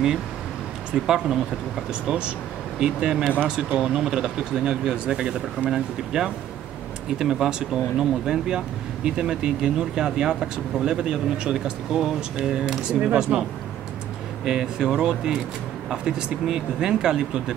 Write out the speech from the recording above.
Στο υπάρχον νομοθετικό καθεστώς, είτε με βάση το νόμο 3869/2010 για τα υπερχρεωμένα νοικοκυριά, είτε με βάση το νόμο Δένδια, είτε με την καινούργια διάταξη που προβλέπεται για τον εξωδικαστικό συμβιβασμό. Θεωρώ ότι αυτή τη στιγμή δεν καλύπτονται.